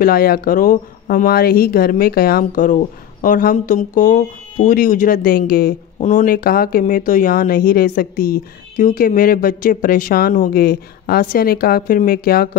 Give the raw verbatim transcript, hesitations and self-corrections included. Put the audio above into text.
पिलाया करो, हमारे ही घर में क़याम करो और हम तुमको पूरी उजरत देंगे। उन्होंने कहा कि मैं तो यहाँ नहीं रह सकती क्योंकि मेरे बच्चे परेशान होंगे। आसिया ने कहा, फिर मैं क्या करूँ?